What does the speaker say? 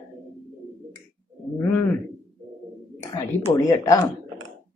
അടിപൊളി കേട്ടോ.